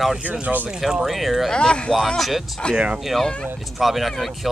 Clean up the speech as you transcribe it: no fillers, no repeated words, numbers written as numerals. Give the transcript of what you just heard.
Out here in the Lacamp Marine area, and they watch it. Yeah. You know, it's probably not going to kill.